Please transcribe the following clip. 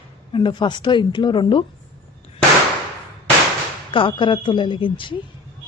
And first ఇంట్లో 2 కాకరత్తులు వెలిగించి.